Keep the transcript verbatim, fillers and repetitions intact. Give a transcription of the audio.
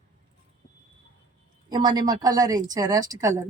એમાં ને એમાં કલર એ છે, રસ્ટ કલર.